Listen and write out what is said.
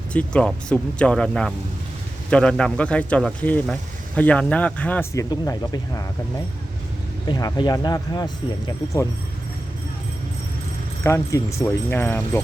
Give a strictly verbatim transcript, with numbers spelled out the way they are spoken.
ที่กรอบซุ้มจรนำจรนำก็คล้ายจระเข้ไหมพญานาคห้าเสียนตรงไหนเราไปหากันไหม ไปหาพญานาคห้าเสียนกันทุกคน ก้านกิ่งสวยงามดอก